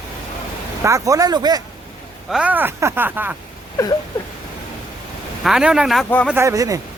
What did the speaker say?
ตากฝนเลยลูกพี่ เออ หาแนวหนักๆพอมาใส่ไปที่นี่